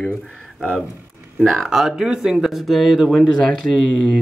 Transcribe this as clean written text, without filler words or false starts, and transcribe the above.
Now, I do think that today the wind is actually